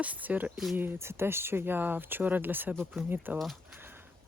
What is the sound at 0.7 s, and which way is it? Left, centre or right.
Speech, right.